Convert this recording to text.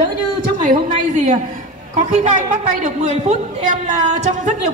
Lỡ như trong ngày hôm nay gì có khi các anh bắt tay được 10 phút, em là trong rất nhiều.